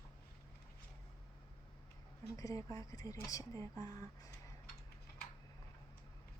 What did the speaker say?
나는 그들과 그들의 신들과.